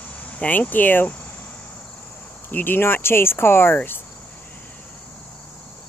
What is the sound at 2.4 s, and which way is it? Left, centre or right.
Speech, left.